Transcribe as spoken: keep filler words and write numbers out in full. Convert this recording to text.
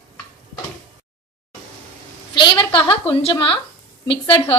ஃப்ளேவருக்காக கொஞ்சமாக மிக்சட்.